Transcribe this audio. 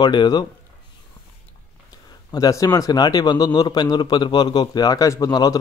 Quality ಇರೋದು. ಮತ್ತು ಹಸಿಮೆಣಸಿಗೆ ನಾಟಿ ಬಂದು 100 ರೂಪಾಯಿ 120 ರೂಪಾಯಿವರೆಗೂ ಹೋಗ್ತಿದೆ. ಆಕಾಶ್ ಬಂದು 40.